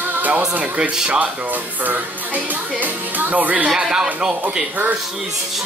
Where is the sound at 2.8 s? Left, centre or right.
Right.